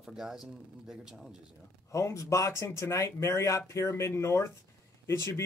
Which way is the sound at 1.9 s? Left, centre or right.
Left.